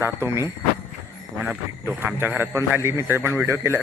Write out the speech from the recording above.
जातो मी, तुम्हाला भेटतो. आमच्या घरात पण झाली, मी तरी पण व्हिडिओ केला.